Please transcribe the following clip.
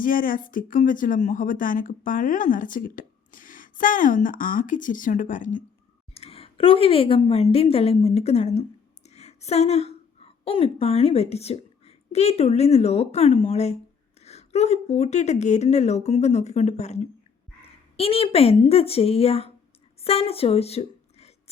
ഹാജിയാരെ ആ സ്റ്റിക്കും വെച്ചുള്ള മൊഹബത്ത് ആനക്ക് പള്ള നിറച്ച് കിട്ടും. സന ഒന്ന് ആക്കി ചിരിച്ചുകൊണ്ട് പറഞ്ഞു. റൂഹി വേഗം വണ്ടിയും തള്ളി മുന്നിക്ക് നടന്നു. സന, ഉമ്മി പണി പറ്റിച്ചു. ഗേറ്റ് ഉള്ളിൽ നിന്ന് ലോക്കാണ് മോളെ. റൂഹി പൂട്ടിയിട്ട ഗേറ്റിന്റെ ലോക്കുമുഖം നോക്കിക്കൊണ്ട് പറഞ്ഞു. ഇനിയിപ്പം എന്താ ചെയ്യാ? സന ചോദിച്ചു.